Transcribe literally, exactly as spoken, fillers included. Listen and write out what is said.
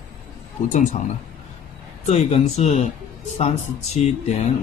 不正常的。这一根是三十七点。